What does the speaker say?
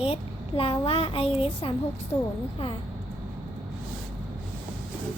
Lava Iris 360 ค่ะ